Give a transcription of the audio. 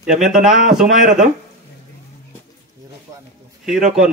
Ya mendo na sumai re do hero ko.